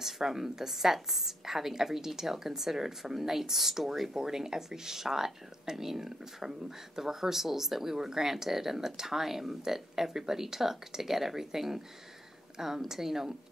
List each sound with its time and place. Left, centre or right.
0.0 s speech: centre
4.1 s speech: centre